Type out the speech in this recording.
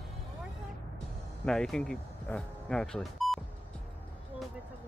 One more time. No, you can keep. No, actually. Well, if it's a